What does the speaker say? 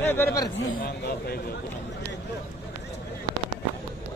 Hapa hivi hakuna.